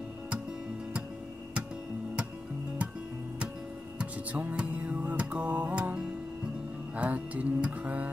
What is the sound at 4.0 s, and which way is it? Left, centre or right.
Music, centre.